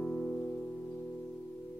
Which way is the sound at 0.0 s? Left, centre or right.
Left.